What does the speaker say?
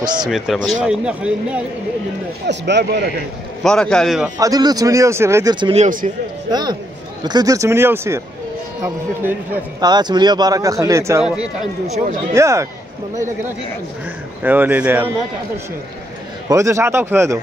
600 درهم. سبعة بركة. بركة علينا. غادير له 8 وسير، غيدير 8 وسير. قلت له دير 8 وسير. قلت له 3. 8 بركة خليتها هو. عنده شو ياك. والله الا قراتيت عنده. ايوا ليلى. ما تعذر شيء. وهادو اش عطاوك في هادو؟